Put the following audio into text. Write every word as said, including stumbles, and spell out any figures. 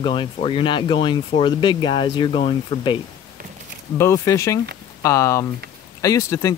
Going for. You're not going for the big guys, you're going for bait. Bow fishing, um, I used to think